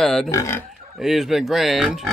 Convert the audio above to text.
He's been grained.